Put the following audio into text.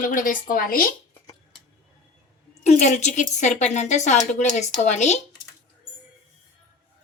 కూడా వేసుకోవాలి. ఇంకా రుచికి సరిపడినంత సాల్ట్ కూడా వేసుకోవాలి.